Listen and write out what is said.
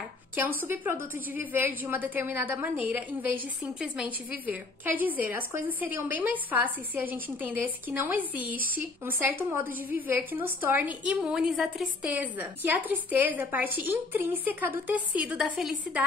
Que é um subproduto de viver de uma determinada maneira em vez de simplesmente viver. Quer dizer, as coisas seriam bem mais fáceis se a gente entendesse que não existe um certo modo de viver que nos torne imunes à tristeza. Que a tristeza é parte intrínseca do tecido da felicidade.